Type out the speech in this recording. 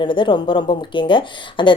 ரொம்ப ரொம்ப முக்கியங்க. அந்த